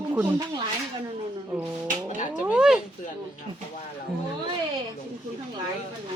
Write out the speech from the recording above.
คุณ ทั้งหลายกันนู่น โอ้ มันอาจจะไม่แจ้งเตือนนะครับเพราะว่าเรา โอ้ยคุณทั้งหลายกัน